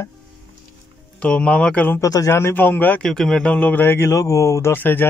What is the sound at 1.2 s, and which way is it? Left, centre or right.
Speech, left.